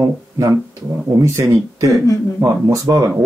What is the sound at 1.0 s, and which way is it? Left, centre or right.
Speech, right.